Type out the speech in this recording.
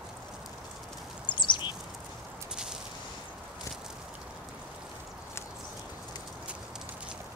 (no speech)